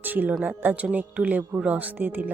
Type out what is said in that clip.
ছিল না, তার জন্য একটু লেবুর রস দিয়ে দিলাম।